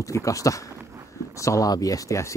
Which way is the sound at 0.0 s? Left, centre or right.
Left.